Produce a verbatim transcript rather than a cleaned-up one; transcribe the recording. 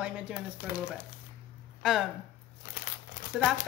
I've been doing this for a little bit. Um, so that's